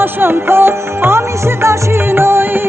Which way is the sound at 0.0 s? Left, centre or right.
Right.